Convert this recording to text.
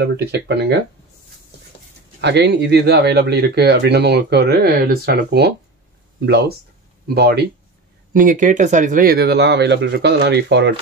Availability check பண்ணுங்கள். Again இது இது அவைலபிள் இருக்குது அப்படின்னு நம்ம உங்களுக்கு ஒரு லிஸ்ட் அனுப்புவோம். ப்ளவுஸ், பாடி, நீங்கள் கேட்ட சாரீஸில் எது எதெல்லாம் அவைலபிள் இருக்கோ அதெல்லாம் ரீஃபார்வர்ட்.